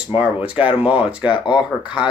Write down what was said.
Marvel. It's got them all. It's got all her